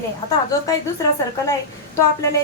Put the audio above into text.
आता हा जो काही दुसरा सर्कल आहे तो आपल्याला.